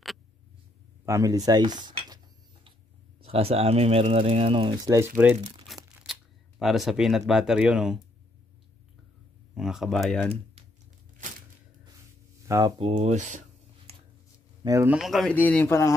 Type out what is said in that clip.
Family size. Saka sa amin meron na rin ano, sliced bread para sa peanut butter yun, oh. Mga kabayan. Tapos meron naman kami din yung panang.